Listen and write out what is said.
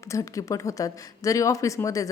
झटकीपट होतात. जरी ऑफिसमध्ये.